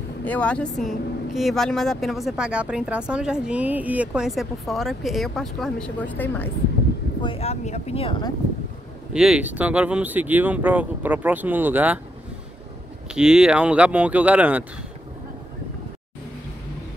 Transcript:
Eu acho assim que vale mais a pena você pagar para entrar só no jardim e conhecer por fora, porque eu particularmente gostei mais. Foi a minha opinião, né? E é isso. Então agora vamos seguir, vamos para o próximo lugar, que é um lugar bom que eu garanto.